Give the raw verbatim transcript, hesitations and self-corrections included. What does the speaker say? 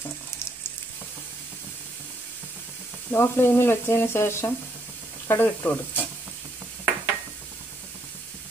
Law ഫ്ലെയിമിൽ വെച്ചതിന് ശേഷം കടുക് ഇട്ട് കൊടുക്കാം.